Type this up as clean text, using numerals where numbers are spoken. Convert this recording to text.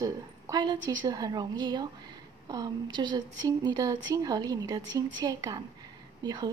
快乐其实很容易哦，就是你的亲和力，你的亲切感，你和。